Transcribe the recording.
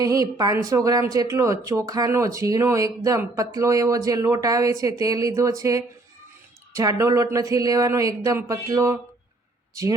અહીં 500 ગ્રામ જેટલો ચોખાનો ઝીણો એકદમ પતલો એવો જે લોટ આવે છે તે લીધો છે. જાડો લોટ નથી લેવાનો, એકદમ પતલો ઝીણો.